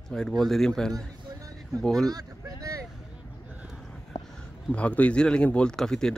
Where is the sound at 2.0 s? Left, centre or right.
Right.